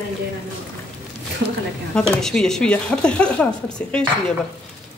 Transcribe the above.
عطيني شوية شوية، حطي خلاص حبسي غير شوية برك.